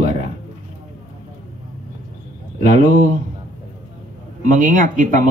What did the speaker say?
Juara. Lalu mengingat kita.